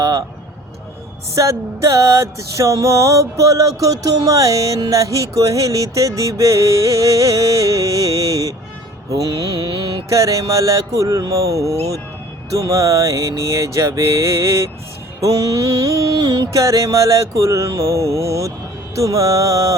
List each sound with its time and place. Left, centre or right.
0.0 s a sound: right
1.4 s music: right
12.5 s mantra: right
15.2 s music: right